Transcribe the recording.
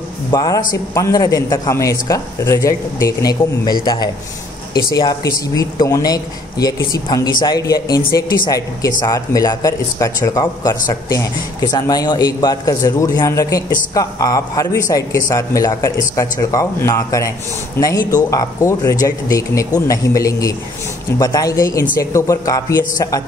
12 से 15 दिन तक हमें इसका रिजल्ट देखने को मिलता है। इसे आप किसी भी टॉनिक या किसी फंगिसाइड या इंसेक्टिसाइड के साथ मिलाकर इसका छिड़काव कर सकते हैं। किसान भाइयों, एक बात का ज़रूर ध्यान रखें, इसका आप हर्बिसाइड के साथ मिलाकर इसका छिड़काव ना करें, नहीं तो आपको रिजल्ट देखने को नहीं मिलेंगे। बताई गई इंसेक्टों पर काफ़ी अच्छा।